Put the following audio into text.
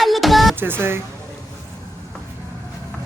వచ్చేసాయి.